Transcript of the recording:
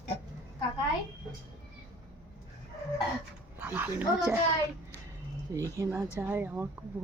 কাকাই। রেগে না যায়, রেগে না যায়, আমার খুব।